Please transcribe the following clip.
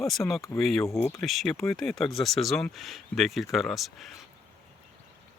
Пасинок, ви його прищіпуєте і так за сезон декілька разів.